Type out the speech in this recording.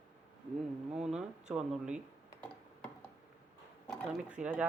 3 ചുവന്നുള്ളി, അത് മിക്സിയിലെ.